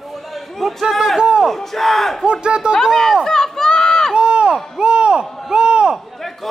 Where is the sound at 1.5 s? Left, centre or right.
Centre.